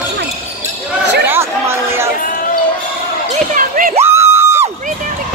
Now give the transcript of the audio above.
Come on. Shoot it out. Come on, Leo. Rebound, rebound! Rebound.